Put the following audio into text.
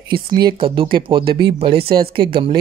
इसलिए कद्दू के पौधे भी बड़े साइज के गमले।